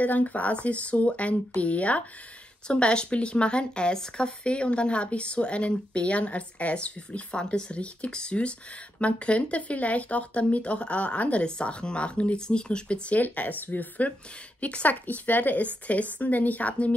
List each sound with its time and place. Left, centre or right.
0.0 s speech: left
2.7 s speech: left
13.1 s speech: left